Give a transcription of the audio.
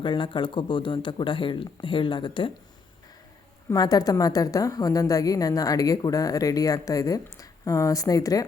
ಕಳ್ಕೊಬೋದು ಅಂತ ಕೂಡ ಹೇಳಲಾಗುತ್ತೆ. ಮಾತಾಡ್ತಾ ಮಾತಾಡ್ತಾ ಒಂದೊಂದಾಗಿ ನನ್ನ ಅಡುಗೆ ಕೂಡ ರೆಡಿ ಆಗ್ತಾಯಿದೆ ಸ್ನೇಹಿತರೆ.